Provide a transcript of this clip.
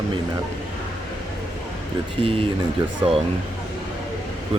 มิลนะครับ อยู่ที่ 1.2 คูณ